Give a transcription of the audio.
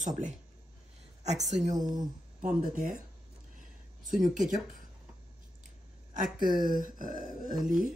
Soble ak suñu pomme de terre, suñu ketchup ak lii.